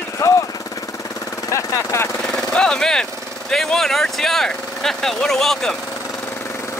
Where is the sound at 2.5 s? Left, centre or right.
Centre.